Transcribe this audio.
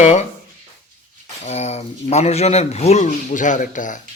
মানুষজনের ভুল বোঝার একটা।